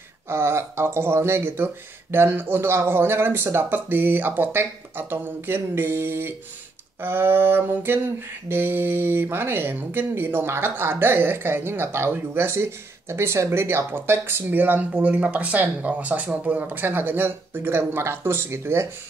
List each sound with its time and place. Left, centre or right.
0.3 s speech: right